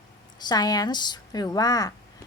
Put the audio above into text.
Science หรือว่า